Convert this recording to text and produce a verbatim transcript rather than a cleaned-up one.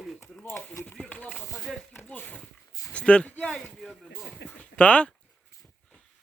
З Тернополі. Приїхала пасажирським бусом. Стер... Я їм, ну. Та?